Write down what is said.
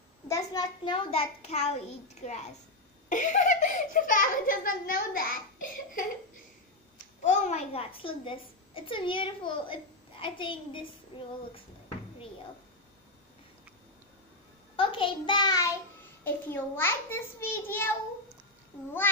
Does not know that cow eat grass. The farmer does not know that. Oh my gosh, look this. It's a beautiful, I think this looks like real. Okay, bye. If you like this video, like.